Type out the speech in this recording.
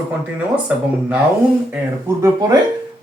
Continuous এবং noun এর পূর্বে পড়ে।